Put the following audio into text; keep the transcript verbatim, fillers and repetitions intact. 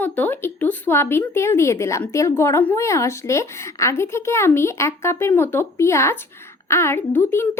মতো একটু সয়াবিন তেল দিয়ে দিলাম। তেল গরম হয়ে আসলে আগে থেকে আমি এক কাপের মতো পেঁয়াজ আর দু তিনটা।